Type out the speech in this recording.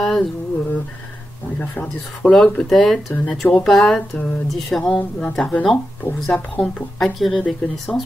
ou il va falloir des sophrologues peut-être, naturopathes, différents intervenants pour vous apprendre, pour acquérir des connaissances.